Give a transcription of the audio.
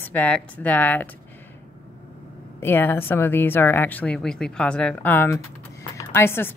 Suspect that, yeah, some of these are actually weakly positive. I suspect.